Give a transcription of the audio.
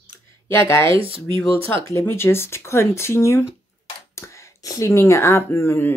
Yeah, guys, we will talk. Let me just continue cleaning up.